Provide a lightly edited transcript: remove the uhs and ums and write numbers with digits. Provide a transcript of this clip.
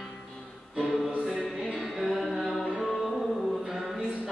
Por você me engana, oh, não.